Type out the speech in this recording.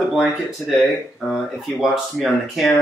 The blanket today, if you watched me on the